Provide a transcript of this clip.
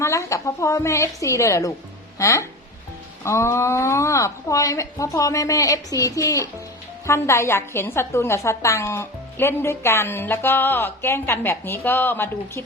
น่ารักกับพ่อพ่อแม่ FC เลยเหรอลูก ฮะ อ๋อ พ่อพ่อพ่อแม่แม่ FC ที่ ท่านใดอยากเห็นสตูลกับสตังเล่นด้วยกัน แล้วก็แกล้งกันแบบนี้ก็มาดูคลิป